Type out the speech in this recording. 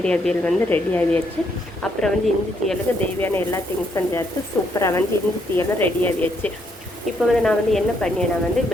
அவியல் வந்து ரெடி ஆகியாச்சு. அப்புறம் வந்து இஞ்சி தீயலுக்கு தேவையான எல்லா திங்ஸும் சேர்த்து சூப்பராக வந்து இஞ்சி தீயலும் ரெடி ஆகியாச்சு. இப்போ வந்து நான் வந்து என்ன பண்ணேன்னா வந்து.